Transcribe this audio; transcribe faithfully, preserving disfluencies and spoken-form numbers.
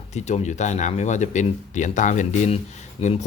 ที่จมอยู่ใต้น้ำไม่ว่าจะเป็นเหรียญตาแผ่นดินเงิน